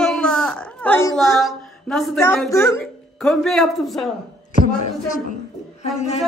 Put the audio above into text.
Vallahi. Nasıl da geldi? Kömbe yaptım sana. Kömbe yapmış bana. Hani nerede?